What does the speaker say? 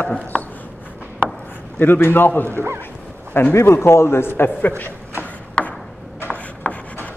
Happens. It'll be in the opposite direction. And we will call this a friction.